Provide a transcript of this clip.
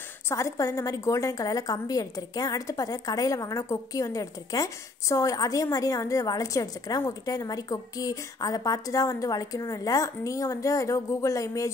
So அதுக்கு பார்த்தீங்கன்னா இந்த மாதிரி கோல்டன் கலரில் கம்பி எடுத்திருக்கேன். அடுத்து பார்த்தீங்கன்னா கடையில் வாங்கின கொக்கி வந்து எடுத்திருக்கேன். ஸோ அதே மாதிரி நான் வந்து வளைச்சி எடுத்துக்கிறேன். உங்கள்கிட்ட இந்த மாதிரி கொக்கி அதை பார்த்து தான் வந்து வளைக்கணும்னு இல்லை, நீங்கள் வந்து ஏதோ கூகுளில் இமேஜ்.